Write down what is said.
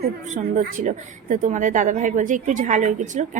খুব সুন্দর ছিল। তো তোমাদের দাদাভাই বলছে একটু ঝাল হয়ে গেছিলো।